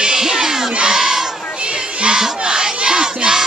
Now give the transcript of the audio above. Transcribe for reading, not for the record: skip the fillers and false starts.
Megállt.